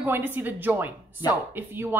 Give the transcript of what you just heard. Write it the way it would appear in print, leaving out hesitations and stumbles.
You're going to see the join. So if you want